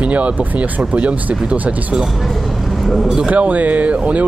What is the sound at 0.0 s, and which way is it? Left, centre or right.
Speech, right.